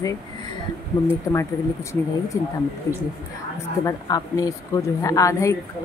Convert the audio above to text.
Mummy टमाटर के लिए कुछ नहीं कहेगी, चिंता मत कीजिए। उसके बाद आपने इसको जो है आधा ही।